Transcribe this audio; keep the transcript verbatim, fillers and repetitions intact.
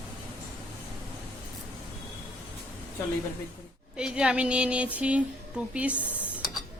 চলো এবার বের করি। এই যে আমি নিয়ে নিয়েছি টু পিস।